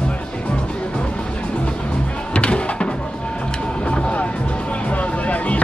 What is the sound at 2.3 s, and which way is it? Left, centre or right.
Music, left.